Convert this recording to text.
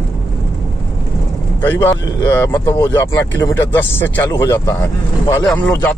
कई बार मतलब वो जो अपना किलोमीटर 10 से चालू हो जाता है। पहले हम लोग जाते।